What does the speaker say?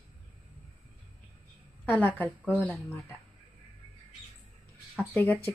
అలా కలుపుకోవాలన్నమాట. అత్తయ్య గారు.